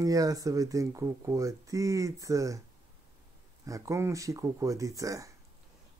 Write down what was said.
Ia să vedem cu codiță. Acum și cu codiță.